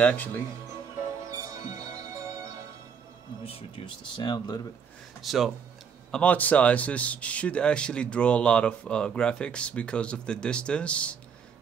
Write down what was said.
Actually, let me just reduce the sound a little bit. So I'm outside, so this should actually draw a lot of graphics because of the distance.